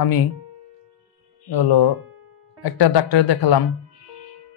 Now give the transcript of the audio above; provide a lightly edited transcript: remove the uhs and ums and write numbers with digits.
আমি হলো একটা ডাক্তার দেখালাম।